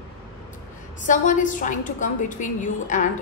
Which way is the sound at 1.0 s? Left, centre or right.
Left.